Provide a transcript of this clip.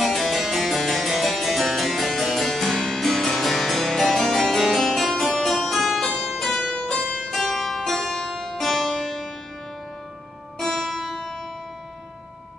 (no speech)